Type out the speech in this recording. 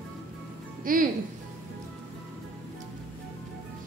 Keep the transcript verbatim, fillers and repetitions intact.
Mm.